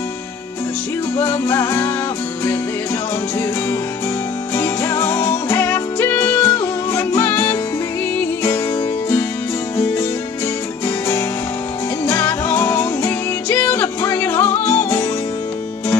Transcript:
'Cause you were my religion too. You don't have to remind me, and I don't need you to bring it home.